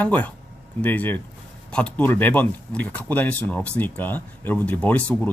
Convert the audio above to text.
한 거예요. 근데 이제 바둑돌을 매번 우리가 갖고 다닐 수는 없으니까 여러분들이 머릿속으로.